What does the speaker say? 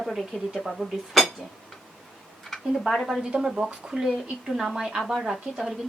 তারপর রেখে দিতে পারবো ডিপ ফ্রিজে। কিন্তু বারে বারে যদি আমরা বক্স খুলে একটু নামাই আবার রাখি, তাহলে কিন্তু।